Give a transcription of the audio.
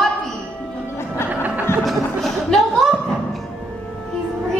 Happy. No, look! He's breathing.